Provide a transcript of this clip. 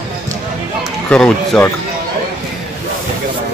Крутяк.